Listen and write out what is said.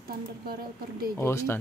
Standar barel per day. Oh,